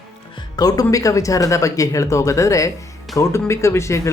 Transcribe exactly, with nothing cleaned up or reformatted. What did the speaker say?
ಕೌಟುಂಬಿಕ ವಿಚಾರದ ಬಗ್ಗೆ ಹೇಳ್ತಾ ಹೋಗೋದಾದರೆ, ಕೌಟುಂಬಿಕ ವಿಷಯಗಳ.